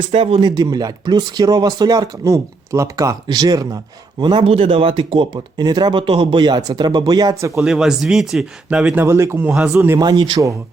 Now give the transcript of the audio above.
Те вони димлять. Плюс хірова солярка, ну, в лапках, жирна, вона буде давати копот. І не треба того боятися. Треба боятися, коли у вас звідси, навіть на великому газу, нема нічого.